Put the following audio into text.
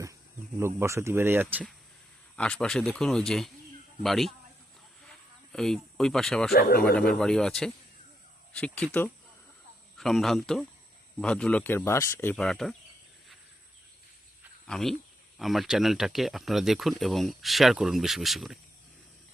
লোক বসতি বেড়ে যাচ্ছে। আশপাশে দেখুন ওই যে বাড়ি, ওই পাশে আবার স্বপ্ন ম্যাডামের বাড়িও আছে। শিক্ষিত সম্ভ্রান্ত ভদ্রলোকের বাস এই পাড়াটা। আমি আমার চ্যানেলটাকে আপনারা দেখুন এবং শেয়ার করুন বেশি বেশি করে।